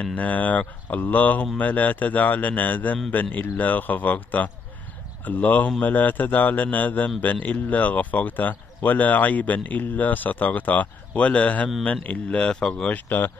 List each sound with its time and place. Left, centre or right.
0.0 s speech: left
12.9 s speech: left